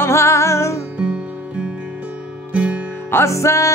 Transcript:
Ama.